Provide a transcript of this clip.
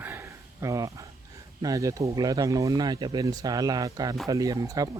ก็ น่าจะถูกแล้วทางโน้นน่าจะเป็นศาลาการประเรียนครับ